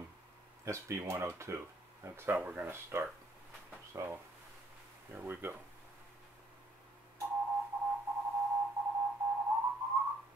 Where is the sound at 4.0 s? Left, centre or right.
Right.